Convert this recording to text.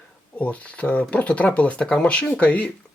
От, просто трапилась така машинка, і